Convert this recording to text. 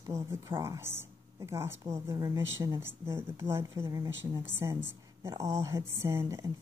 Of the cross, the gospel of the remission of the blood for the remission of sins, that all had sinned and